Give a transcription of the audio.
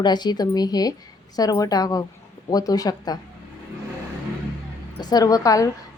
थोडाशी तुम्ही हे सर्व ओतू शकता. सर्व काल.